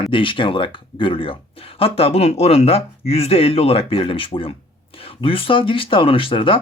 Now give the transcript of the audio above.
Değişken olarak görülüyor. Hatta bunun oranı da %50 olarak belirlemiş Bloom. Duyusal giriş davranışları da